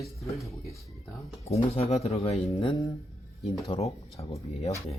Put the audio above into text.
테스트를 해보겠습니다. 고무사가 들어가 있는 인터록 작업이에요.